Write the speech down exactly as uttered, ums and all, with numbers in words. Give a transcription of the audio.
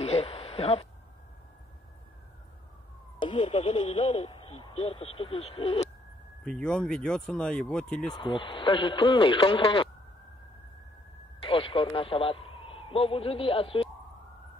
है यहाँ۔ Прием ведется на его телескоп. 但是中美双方啊， آشکار نشود. با وجودی از سوی.